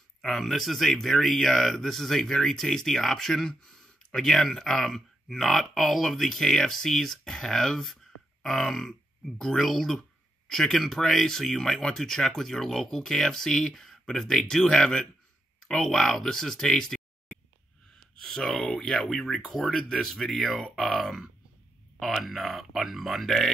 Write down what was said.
This is a very tasty option. Again, not all of the KFCs have grilled chicken prey, so you might want to check with your local KFC. But if they do have it, oh wow, this is tasty. So yeah, we recorded this video on Monday.